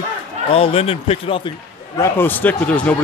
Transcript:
Oh, Linden picked it off the Arapahoe stick, but there's nobody.